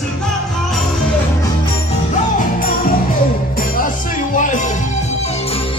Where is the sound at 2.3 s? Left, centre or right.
Left.